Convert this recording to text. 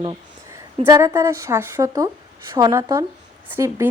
যারা তারা শাশ্বত সনাতন শ্রী।